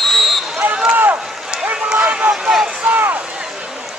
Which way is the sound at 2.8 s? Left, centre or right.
Right.